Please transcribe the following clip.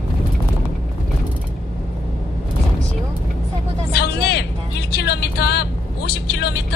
잠시 후 사고 다발 성림 지역입니다. 1km 앞 50km.